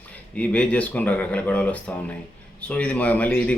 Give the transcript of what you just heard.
ఈ బేస్ చేసుకుని రకరకాల గొడవలు వస్తూ ఉన్నాయి. సో ఇది మళ్ళీ ఇది.